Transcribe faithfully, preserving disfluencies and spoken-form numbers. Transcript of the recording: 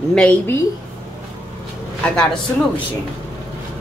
Maybe I got a solution.